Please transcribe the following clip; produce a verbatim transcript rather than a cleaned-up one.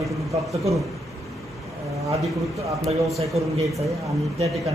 प्राप्त करून अ, अधिकृत आपला व्यवसाय करून घ्यायचा आहे आणि त्या ठिकाणी.